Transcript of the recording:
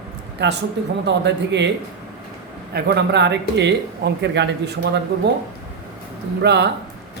কাজ শক্তি ক্ষমতা অধ্যায় থেকে এখন আমরা আরেকটি অঙ্কের গাণিতিক সমাধান করব। তোমরা